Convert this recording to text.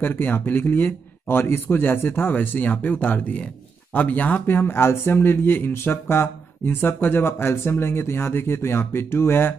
करके यहाँ पे लिख लिए और इसको जैसे था वैसे यहाँ पे उतार दिए। अब यहाँ पे हम एलसीएम ले लिए इन सब का। इन सब का जब आप एलसीएम लेंगे तो यहाँ देखिए तो यहाँ पे 2 है।